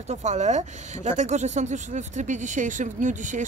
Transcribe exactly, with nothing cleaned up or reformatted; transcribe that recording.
Falę, No tak. dlatego że sąd już w trybie dzisiejszym, w dniu dzisiejszym.